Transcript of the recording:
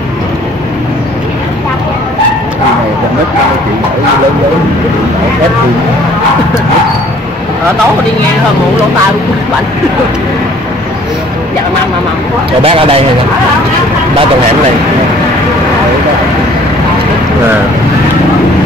Này con nít nó chịu nổi, lớn lớn chịu nổi ép thì. Ở tối mà đi ngang hơn muộn lỗ tai cũng bệnh. Dạ mầm. Rồi bác ở đây hay sao? Bác trong hẻm này. À.